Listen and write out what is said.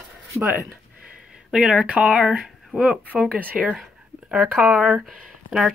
But look at our car. Whoa, focus here. Our car and our